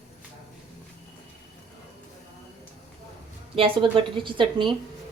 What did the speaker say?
यासोबत बटाट्याची चटणी.